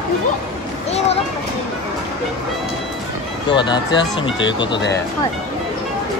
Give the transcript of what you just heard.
英語だった。今日は夏休みということで、はい。